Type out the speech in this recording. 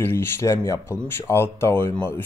Sürü işlem yapılmış. Altta oyma,